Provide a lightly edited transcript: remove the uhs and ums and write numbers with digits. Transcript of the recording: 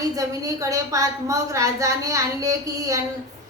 जमिनीकडे पाहत. मग राजाने आणले की.